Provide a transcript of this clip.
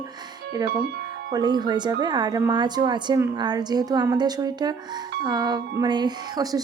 এরকম হলেই হয়ে যাবে। আর মাছও আছে। আর যেহেতু আমাদের শরীরটা মানে অসুস্থ।